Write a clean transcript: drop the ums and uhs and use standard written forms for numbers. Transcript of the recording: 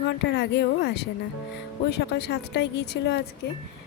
ঘন্টার আগেও আসে না। ওই সকাল 7টায় গিয়েছিল আজকে।